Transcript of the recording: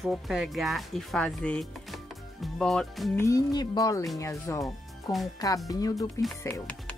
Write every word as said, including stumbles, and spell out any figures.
Vou pegar e fazer bo- mini bolinhas, ó, com o cabinho do pincel.